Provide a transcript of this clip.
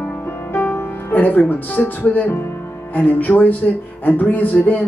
And everyone sits with it and enjoys it and breathes it in.